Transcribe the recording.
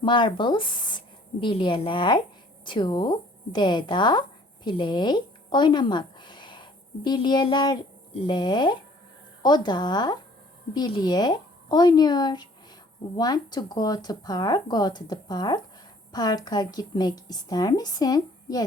Marbles, bilyeler, to, da, play, oynamak. Bilyelerle o da bilye oynuyor. Want to go to park? Go to the park. Parka gitmek ister misin? Yes.